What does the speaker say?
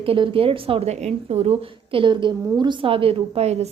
ಕೆಲವ್ರಿಗೆ 2800, ಕೆಲವ್ರಿಗೆ 3000 ರೂಪಾಯಿ.